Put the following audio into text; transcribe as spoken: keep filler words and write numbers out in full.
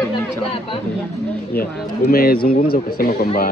Each other. Yeah. Umezungumza ukasema kwamba.